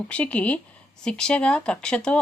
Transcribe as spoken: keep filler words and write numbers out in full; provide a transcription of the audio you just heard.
కుక్షికి శిక్షగా కక్షతో.